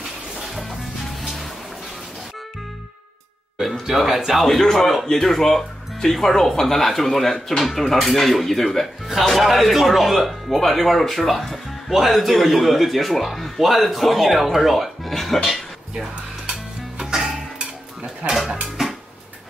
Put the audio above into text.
对，你只要敢夹我一块肉，也就是说，这一块肉换咱俩这么多年、这么长时间的友谊，对不对？我还得揍你一顿，我把这块肉吃了，我还得揍你一顿，这个友谊就结束了。我还得偷你两块肉。呀，来看一看。